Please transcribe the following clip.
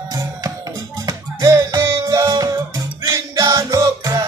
Hey, Linda, Linda, no cry.